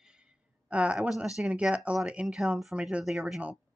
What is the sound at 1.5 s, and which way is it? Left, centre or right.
Speech, centre.